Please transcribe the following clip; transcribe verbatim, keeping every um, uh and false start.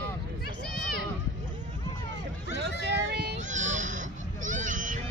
Go, Jeremy.